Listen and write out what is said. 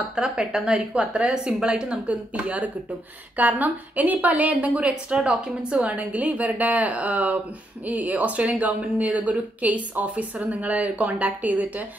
അത്ര പെട്ടെന്നായിരിക്കും, അത്ര സിമ്പിളായിട്ട് നമുക്ക് PR കിട്ടും. കാരണം ഇനിയിപ്പോൾ അല്ലെ എന്തെങ്കിലും ഒരു എക്സ്ട്രാ ഡോക്യുമെന്റ്സ് വേണമെങ്കിൽ ഇവരുടെ ഈ ഓസ്ട്രേലിയൻ ഗവൺമെന്റിന്റെ ഏതെങ്കിലും ഒരു കേസ് ഓഫീസർ നിങ്ങളെ കോണ്ടാക്ട് ചെയ്തിട്ട്.